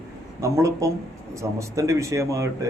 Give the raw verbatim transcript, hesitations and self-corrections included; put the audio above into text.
നമ്മളിപ്പം സമസ്തന്റെ വിഷയമാകട്ടെ.